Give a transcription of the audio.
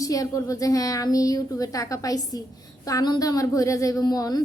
Share করবো যে হ্যাঁ আমি ইউটিউবে টাকা পাইছি, তো আনন্দ আমার ভইরা যাইব মন।